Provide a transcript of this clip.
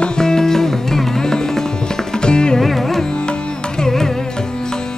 (no speech)